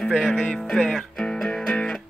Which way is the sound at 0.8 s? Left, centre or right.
Centre.